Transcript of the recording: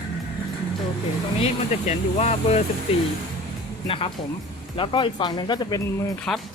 โอเค ตรงนี้มันจะเขียนอยู่ว่าเบอร์ 14 นะครับผม แล้วก็อีกฝั่งหนึ่งก็จะเป็นมือคลัตช์